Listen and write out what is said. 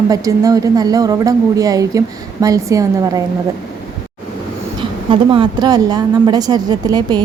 പറ്റുന്ന ഒരു നല്ല ഉറവിടം കൂടിയായിരിക്കും മത്സ്യമെന്ന് പറയുന്നത്. അത് മാത്രമല്ല, നമ്മുടെ ശരീരത്തിലെ.